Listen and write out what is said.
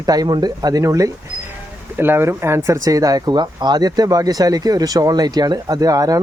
ടൈമുണ്ട്, അതിനുള്ളിൽ എല്ലാവരും ആൻസർ ചെയ്ത് അയക്കുക. ആദ്യത്തെ ഭാഗ്യശാലിക്ക് ഒരു ഷോൾ നൈറ്റിയാണ്. അത് ആരാണ്?